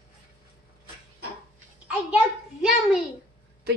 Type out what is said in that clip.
I got yummy.